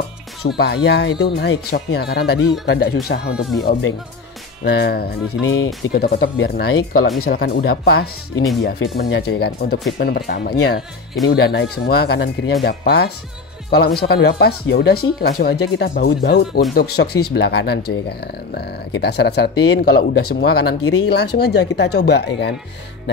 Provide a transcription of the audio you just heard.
Supaya itu naik shocknya, karena tadi rada susah untuk diobeng. Nah, di sini diketok-ketok biar naik. Kalau misalkan udah pas, ini dia fitmentnya cuy kan. Untuk fitment pertamanya, ini udah naik semua, kanan kirinya udah pas. Kalau misalkan udah pas, ya udah sih, langsung aja kita baut-baut untuk shock si sebelah kanan cuy kan. Nah, kita seret-seretin, kalau udah semua kanan kiri, langsung aja kita coba ya kan.